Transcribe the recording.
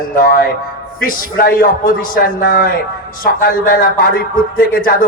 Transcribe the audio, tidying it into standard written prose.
নয়, fish fry opposition নয়। সকালবেলা বারুইপুর থেকে যাদব।